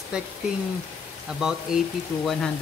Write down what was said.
Expecting about 80 to 100.